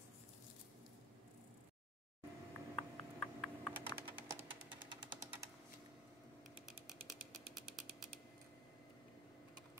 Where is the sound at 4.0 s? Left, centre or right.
Centre.